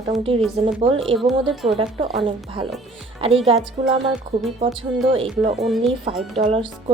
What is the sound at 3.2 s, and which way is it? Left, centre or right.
A woman's voice, right.